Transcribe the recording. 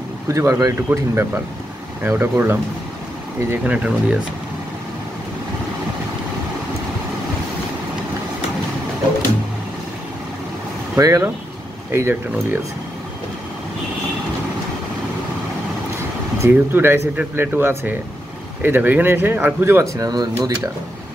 খুঁজে বার করা একটু কঠিন ব্যাপার। হ্যাঁ, ওটা করলাম। এই যে এখানে একটা নদী আছে। হয়ে গেল। এই যে একটা নদী আছে। যেহেতু ডাইসেক্টেড প্লেটও আছে, এই দেখো এখানে এসে আর খুঁজে পাচ্ছি না নদীটা।